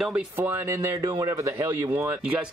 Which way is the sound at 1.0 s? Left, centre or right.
Right.